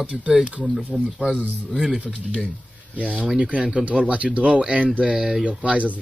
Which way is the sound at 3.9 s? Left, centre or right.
Right.